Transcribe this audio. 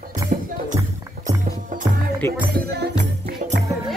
ठीक।